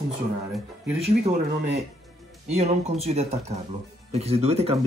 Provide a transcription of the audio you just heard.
Funzionare. Il ricevitore non è... Io non consiglio di attaccarlo, perché se dovete cambiare